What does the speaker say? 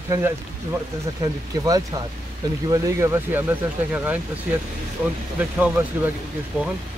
Das ist ja keine Gewalttat. Wenn ich überlege, was hier an Messerstechereien passiert und wird kaum was drüber gesprochen.